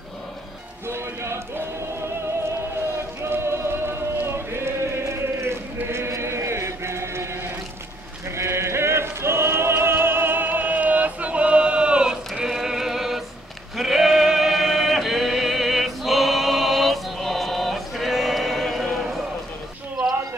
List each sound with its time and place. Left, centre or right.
0.8 s speech: right
3.2 s a sound: right
8.4 s music: right; by 13.2 s centre
13.7 s male singing: centre